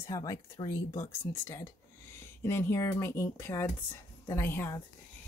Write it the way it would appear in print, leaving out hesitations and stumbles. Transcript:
Have like 3 books instead. And then here are my ink pads that I have.